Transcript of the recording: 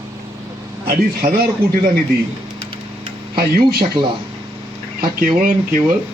2,500 कोटीचा निधी हा येऊ शकला, हा केवळ आणि केवळ.